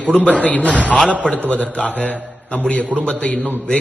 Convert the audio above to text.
குடும்பத்தை இன்னும் ஆழப்படுத்துவதற்காக, நம்முடைய குடும்பத்தை இன்னும்.